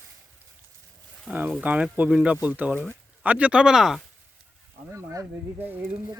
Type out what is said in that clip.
গ্রামের প্রবীণরা বলতে পারবে। আর যেতে হবে না। আমি মায়ের বেদিটা এই রুম।